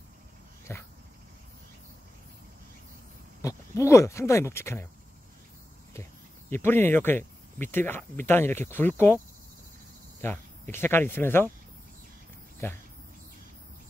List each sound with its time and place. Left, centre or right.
0.7 s speech: centre
3.4 s speech: centre
6.5 s speech: centre
10.2 s speech: centre
12.6 s speech: centre